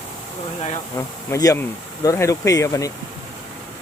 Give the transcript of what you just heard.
ไม่เป็นไรครับ เอามาเยี่ยมรถให้ลูกพี่ครับวันนี้